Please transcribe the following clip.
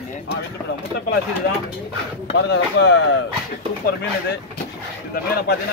முட்டை பலாசி இதுதான் பாருங்க, ரொம்ப சூப்பர் மீன் இது. இந்த மீனை பார்த்தீங்கன்னா.